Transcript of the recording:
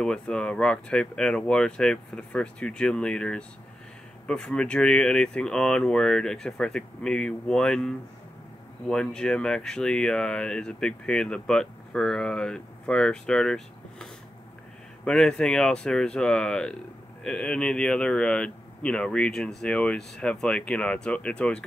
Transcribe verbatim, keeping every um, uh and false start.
With a rock type and a water type for the first two gym leaders. But for majority of anything onward, except for I think maybe one, one gym actually uh, is a big pain in the butt for uh, fire starters. But anything else, there's uh, any of the other uh, you know regions, they always have like, you know, it's it's always